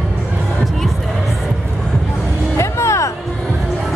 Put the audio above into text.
Jesus. Emma!